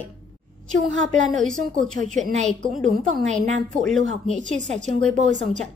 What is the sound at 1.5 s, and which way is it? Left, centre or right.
A woman's voice, right.